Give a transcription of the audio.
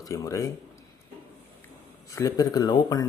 முறை. சில பேருக்கு லவ் பண்ணி.